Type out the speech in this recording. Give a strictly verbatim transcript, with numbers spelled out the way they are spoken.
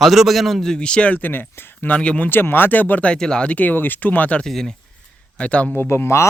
ಅದ್ರ ಬಗ್ಗೆ ಒಂದು ವಿಷಯ ಹೇಳ್ತೀನಿ. ನನಗೆ ಮುಂಚೆ ಮಾತೇ ಬರ್ತಾ ಇತ್ತಿಲ್ಲ, ಅದಕ್ಕೆ ಇವಾಗ ಇಷ್ಟು ಮಾತಾಡ್ತಿದ್ದೀನಿ, ಆಯಿತಾ? ಒಬ್ಬ ಮಾ.